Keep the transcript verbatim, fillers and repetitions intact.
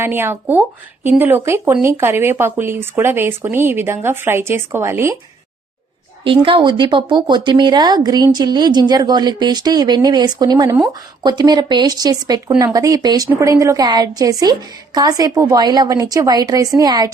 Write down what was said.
ఆకు, ఇందులోకి కొన్ని కరివేపాకు లీవ్స్ కూడా వేసుకుని ఈ విధంగా ఫ్రై చేసుకోవాలి. ఇంకా ఉద్దిపప్పు, కొత్తిమీర, green chilli, ginger garlic paste ఇవన్నీ వేసుకుని మనము కొత్తిమీర పేస్ట్ చేసి పెట్టుకున్నాం కదా, ఈ పేస్ట్ని కూడా ఇందులోకి యాడ్ చేసి కాసేపు బాయిల్ అవ్వనిచ్చి వైట్ రైస్ని యాడ్.